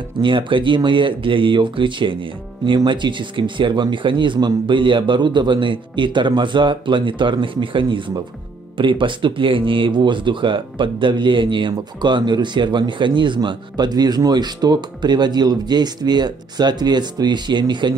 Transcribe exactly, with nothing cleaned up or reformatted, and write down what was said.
необходимые для ее включения. Пневматическим сервомеханизмом были оборудованы и тормоза планетарных механизмов. При поступлении воздуха под давлением в камеру сервомеханизма подвижной шток приводил в действие соответствующие механизмы.